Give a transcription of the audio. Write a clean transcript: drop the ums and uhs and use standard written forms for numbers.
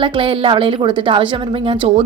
Clay എല്ലാം അവളേൽ കൊടുത്തിട്ട് ആവശ്യം വരുമ്പോൾ ഞാൻ.